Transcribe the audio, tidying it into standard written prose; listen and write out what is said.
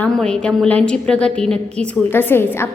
त्यामुळे त्या मुलांची प्रगती नक्कीच होईल. तसेच.